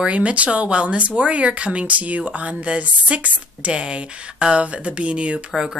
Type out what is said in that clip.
Lori Mitchell, Wellness Warrior, coming to you on the sixth day of the BeNew program.